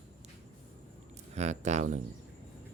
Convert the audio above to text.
591